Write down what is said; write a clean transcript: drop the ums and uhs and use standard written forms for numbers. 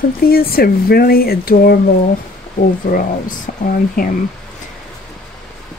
These are really adorable overalls on him.